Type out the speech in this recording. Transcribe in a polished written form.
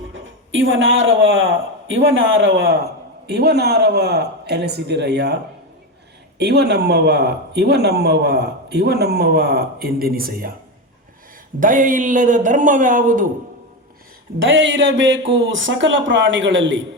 ಇವನಾರವ, ಇವನಾರವ, ಇವನಾರವ ಎನಿಸಿದಿರಯ್ಯ, ಇವ ನಮ್ಮವ, ಇವ ನಮ್ಮವ, ಇವ ನಮ್ಮವ ಎಂದೆನಿಸಯ್ಯ. ದಯೆಯಿಲ್ಲದ ಧರ್ಮವ್ಯಾವುದು? ದಯೆ ಇರಬೇಕು ಸಕಲ ಪ್ರಾಣಿಗಳಲ್ಲಿ.